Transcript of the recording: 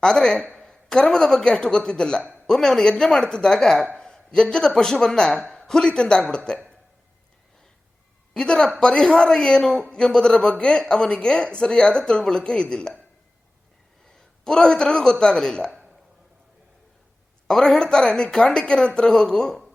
ಆದರೆ ಕರ್ಮದ ಬಗ್ಗೆ ಅಷ್ಟು ಗೊತ್ತಿದ್ದಿಲ್ಲ. ಒಮ್ಮೆ ಅವನು ಯಜ್ಞ ಮಾಡುತ್ತಿದ್ದಾಗ ಯಜ್ಞದ ಪಶುವನ್ನು ಹುಲಿ ತಿಂದಾಗ್ಬಿಡುತ್ತೆ. ಇದರ ಪರಿಹಾರ ಏನು ಎಂಬುದರ ಬಗ್ಗೆ ಅವನಿಗೆ ಸರಿಯಾದ ತಿಳುವಳಿಕೆ ಇದ್ದಿಲ್ಲ. ಪುರೋಹಿತರಿಗೂ ಗೊತ್ತಾಗಲಿಲ್ಲ. ಅವರು ಹೇಳ್ತಾರೆ, ನೀ ಖಾಂಡಿಕ್ಯನ ಹತ್ರ ಹೋಗು.